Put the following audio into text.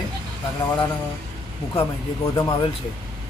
કાગડાવાડાના મુકામે જે ગૌધામ આવેલ છે.